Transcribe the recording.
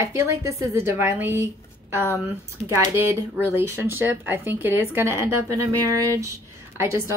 I feel like this is a divinely guided relationship. I think it is going to end up in a marriage. I just don't.